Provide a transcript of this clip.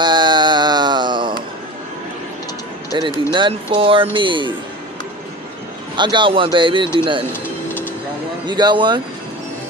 Wow. They didn't do nothing for me. I got one, baby. It didn't do nothing. You got one? You got one?